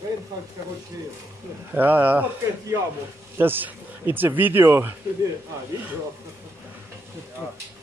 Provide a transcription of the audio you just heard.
Рейнхард, короче, Ja. Фоткает яму. Das, it's a video. А, видео.